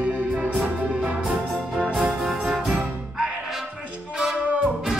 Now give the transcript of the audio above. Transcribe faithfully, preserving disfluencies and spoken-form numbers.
A jeden trošku.